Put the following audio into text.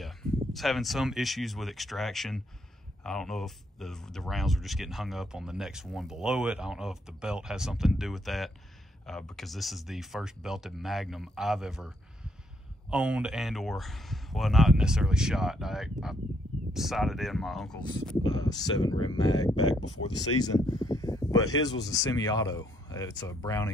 Yeah, it's having some issues with extraction. I don't know if the rounds were just getting hung up on the next one below it. I don't know if the belt has something to do with that, because this is the first belted Magnum I've ever owned and or, well, not necessarily shot. I sighted in my uncle's 7 rim mag back before the season, but his was a semi-auto. It's a Browning.